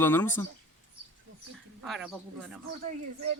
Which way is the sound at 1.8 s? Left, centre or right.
Centre.